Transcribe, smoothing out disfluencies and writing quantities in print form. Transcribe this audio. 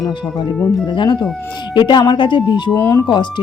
না সকালে বন্ধুরা, জানো তো, এটা আমার কাছে ভীষণ কষ্টের।